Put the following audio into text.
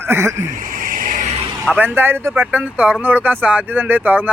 അപ്പോൾ എന്തായാലും ഇത് പെട്ടെന്ന് തുറന്നു കൊടുക്കാൻ സാധ്യതയുണ്ട്.